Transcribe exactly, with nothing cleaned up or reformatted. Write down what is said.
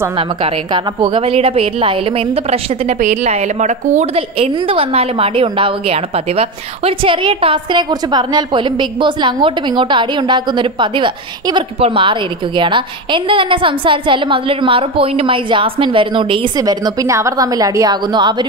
നമുക്കറിയാം. കാരണം പുകവലിയുടെ പേരിലായാലും എന്ത് പ്രശ്നത്തിന്റെ പേരിലായാലും അവിടെ കൂടുതൽ എന്ത് വന്നാലും അടി ഉണ്ടാവുകയാണ് പതിവ്. ഒരു ചെറിയ ടാസ്കിനെ കുറിച്ച് പറഞ്ഞാൽ പോലും ബിഗ് ബോസിൽ അങ്ങോട്ടും ഇങ്ങോട്ടും അടി ഉണ്ടാക്കുന്ന ഒരു പതിവ് ഇവർക്കിപ്പോൾ മാറിയിരിക്കുകയാണ്. എന്ത് തന്നെ സംസാരിച്ചാലും അതിലൊരു മറു പോയിന്റുമായി ജാസ്മിൻ വരുന്നു, ഡെയ്സി വരുന്നു, പിന്നെ അവർ തമ്മിൽ അടിയാകുന്നു, അവർ.